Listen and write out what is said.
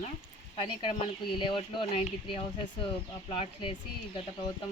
కానీ ఇక్కడ మనకు ఈ లేఅవుట్లో 93 హౌసెస్ ప్లాట్స్ వేసి గత ప్రభుత్వం.